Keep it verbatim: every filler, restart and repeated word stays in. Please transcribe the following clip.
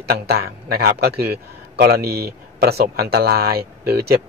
ต่างๆนะครับ ก็คือกรณีประสบอันตรายหรือเจ็บ